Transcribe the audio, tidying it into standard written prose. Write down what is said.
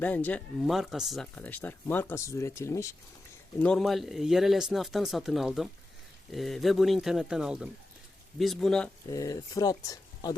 Bence markasız arkadaşlar. Markasız üretilmiş. Normal yerel esnaftan satın aldım. Ve bunu internetten aldım. Biz buna Fırat adı